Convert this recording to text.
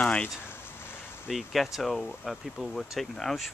The ghetto, people were taken to Auschwitz.